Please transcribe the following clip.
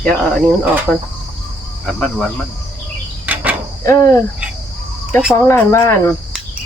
เดี๋ยวเอาอันนี้มันออกก่อน หวานมันหวานมัน เออ เจ้าของร้านบ้าน